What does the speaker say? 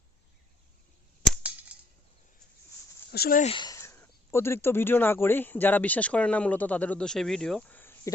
আসলে অতিরিক্ত ভিডিও না করি, যারা বিশ্বাস করেন না মূলত তাদের উদ্দেশ্যে ভিডিও। এটা।